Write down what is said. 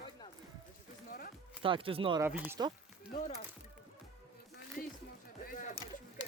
To jest nora? Tak, to jest nora, widzisz to? Nora! To lis może być, albo.